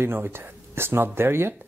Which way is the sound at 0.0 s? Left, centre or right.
Right.